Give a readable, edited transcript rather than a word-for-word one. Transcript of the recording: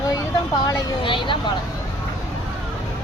இதுதான் பாளையம். இதுதான் பாலம்.